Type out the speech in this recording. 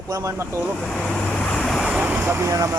Ko naman matulog kasi gabi na naman.